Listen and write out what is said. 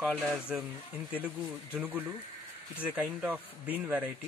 Called as in Telugu Junugulu. It is a kind of bean variety.